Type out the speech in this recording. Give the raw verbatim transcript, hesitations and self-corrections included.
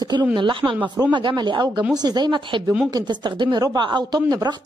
كيلو من اللحمة المفرومه جملي أو جاموسي زي ما تحبي، ممكن تستخدمي ربع أو تمن براحتك.